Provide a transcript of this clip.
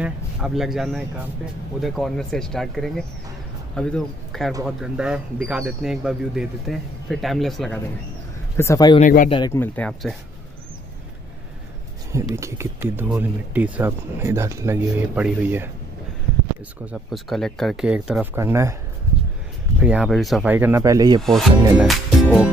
अब लग जाना है काम पे, उधर कॉर्नर से स्टार्ट करेंगे। अभी तो खैर बहुत गंदा है, दिखा देते हैं एक बार, व्यू दे देते हैं, फिर टाइमलेस लगा देंगे। फिर सफाई होने के बाद डायरेक्ट मिलते हैं आपसे। ये देखिए कितनी धूल मिट्टी सब इधर लगी हुई है, पड़ी हुई है। इसको सब कुछ कलेक्ट करके एक तरफ करना है, फिर यहाँ पे भी सफाई करना, पहले ये पोर्शन लेना है।